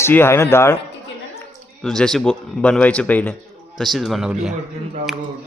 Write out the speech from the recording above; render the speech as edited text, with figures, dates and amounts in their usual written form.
जशी आहे ना डाळ, तू जशी बनवायची पहिले तशीच बनवली आहे.